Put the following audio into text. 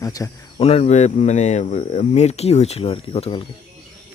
আচ্ছা, ওনার মানে মেয়ের কি হয়েছিল আর কি গতকালকে?